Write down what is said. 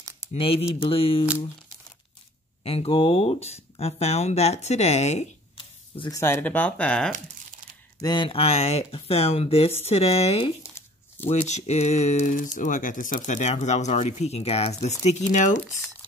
Navy blue and gold. I found that today. Was excited about that. Then I found this today, which is, oh, I got this upside down because I was already peeking, guys. The sticky notes.